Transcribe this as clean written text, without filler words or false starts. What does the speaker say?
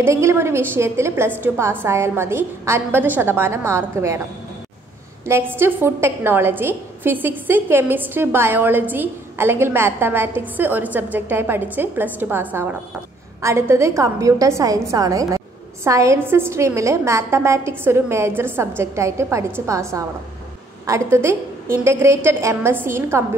ഏതെങ്കിലും ഒരു വിഷയത്തിൽ +2 പാസ്സായാൽ മതി. 50% മാർക്ക് വേണം. Next food technology, physics, chemistry, biology അല്ലെങ്കിൽ മാത്തമാറ്റിക്സ് ഒരു സബ്ജക്റ്റായി പഠിച്ച് +2 പാസ്സാവണം. അടുത്തത് കമ്പ്യൂട്ടർ സയൻസ് ആണ്. സയൻസ് സ്ട്രീമിൽ മാത്തമാറ്റിക്സ് ഒരു മേജർ സബ്ജക്റ്റായിട്ട് പഠിച്ച് പാസ്സാവണം. അടുത്തത് integrated MSc in computer.